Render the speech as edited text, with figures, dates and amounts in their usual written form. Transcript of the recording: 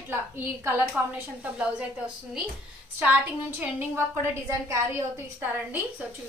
ఇట్లా ఈ colour combination తో బ్లౌజ్ అయితే వస్తుంది. స్టార్టింగ్ నుంచి ఎండింగ్ వరకు కూడా డిజైన్ క్యారీ అవుతూ ఇస్తారండి. సో.